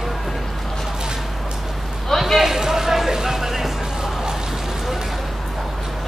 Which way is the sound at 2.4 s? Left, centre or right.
Centre.